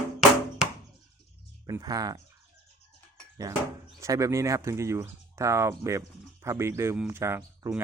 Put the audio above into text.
เป็นผ้า อย่างใช้แบบนี้นะครับถึงจะอยู่ ถ้าแบบผ้าเบรกเดิมจากโรงงาน